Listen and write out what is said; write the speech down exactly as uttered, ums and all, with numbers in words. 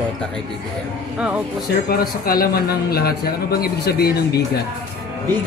Kay B B M. Ah, opo. Sir, para sa kaalaman ng lahat, sir, ano bang ibig sabihin ng bigat? Bigat.